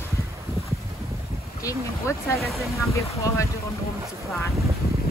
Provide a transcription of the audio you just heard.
Gegen den Uhrzeigersinn haben wir vor, heute rundherum zu fahren.